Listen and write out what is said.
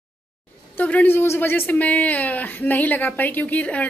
तो फ्रेंड्स उस वजह से मैं नहीं लगा पाई, क्योंकि।